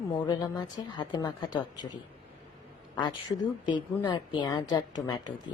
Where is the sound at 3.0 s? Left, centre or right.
Centre.